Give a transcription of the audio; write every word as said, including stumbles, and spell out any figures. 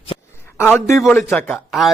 അടിപൊളി ചക്ക.